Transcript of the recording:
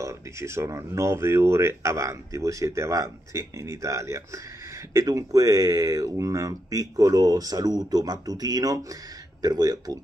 Sono 9 ore avanti, voi siete avanti in Italia. E dunque un piccolo saluto mattutino per voi appunto.